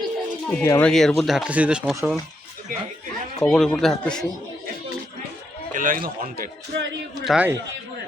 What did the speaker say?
আমরা কি এর মধ্যে হাঁটতেছি যে সমস্যা হবে না? কবরের মধ্যে হাঁটতেছি। কেলা কিন্তু হন্টেড। তাই?